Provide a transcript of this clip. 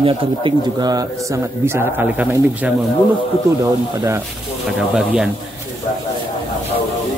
Keriting juga sangat bisa sekali karena ini bisa membunuh kutu daun pada bagian.